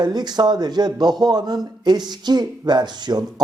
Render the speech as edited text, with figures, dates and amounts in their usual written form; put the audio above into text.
Özellik sadece Dahua'nın eski versiyon.